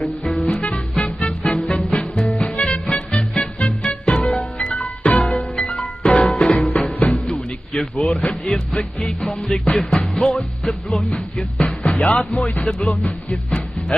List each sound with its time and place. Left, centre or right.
0.0 s music: centre
0.5 s music: centre
2.1 s music: left
2.6 s music: centre; by 6.3 s left
6.3 s music: centre
6.6 s music: left
8.0 s music: centre
10.9 s music: left
11.3 s music: centre
12.3 s speech: left
12.5 s music: centre